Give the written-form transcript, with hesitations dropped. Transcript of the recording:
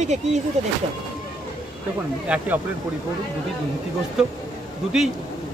কি ইস্যুতে দেখছেন? দেখুন, একে অপরের পরিপূরক, দুটি দুর্নীতিগ্রস্ত, দুটি।